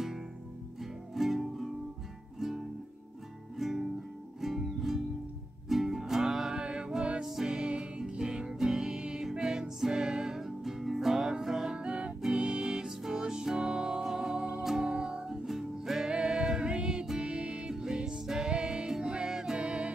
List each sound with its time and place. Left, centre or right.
0.7 s music: centre; by 14.5 s right
14.6 s music: centre
14.9 s music: right
15.4 s music: centre
16.1 s music: right
19.6 s music: right